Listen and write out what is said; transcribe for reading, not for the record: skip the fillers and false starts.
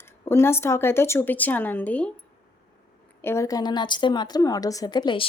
ఉన్న స్టాక్ అయితే చూపించానండి. ఎవరికైనా నచ్చితే మాత్రం ఆర్డర్స్ అయితే ప్లేస్.